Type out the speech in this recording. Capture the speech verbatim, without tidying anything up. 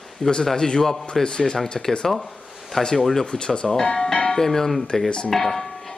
이것을 다시 유압 프레스에 장착해서 다시 올려 붙여서 빼면 되겠습니다.